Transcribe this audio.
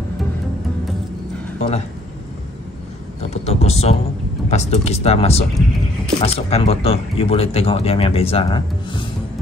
Lah. Botol kosong. Lepas tu kita masukkan botol. You boleh tengok dia punya beza, ha?